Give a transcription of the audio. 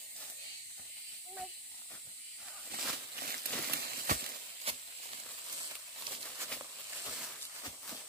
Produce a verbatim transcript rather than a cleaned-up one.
Mày.